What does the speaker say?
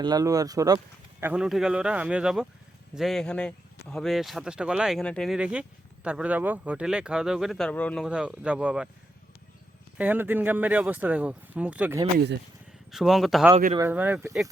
লালু আর সৌরভ এখন উঠে গেল ওরা, আমিও যাবো। যাই এখানে হবে 27টা কলা, এখানে টেনে রেখি, তারপরে যাবো হোটেলে খাওয়া দাওয়া করে, তারপরে অন্য কোথাও যাবো আবার। এখানে তিন কামের অবস্থা দেখো, মুখ চোখ ঘেমে গেছে। শুভঙ্কর তো হাওয়া করে বেড়াচ্ছে, মানে।